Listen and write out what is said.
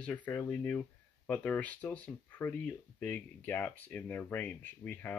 These are fairly new, but there are still some pretty big gaps in their range. We have